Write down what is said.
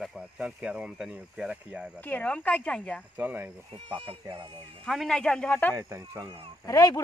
चल केरवा में तनी केरा खियाए बा। केरवा में काहे जाई जा? चल ना, एगो खूब पाकल केरा बा ओमे। हम ही नहीं जान जा, हटा। ए तनी चल ना। अरे।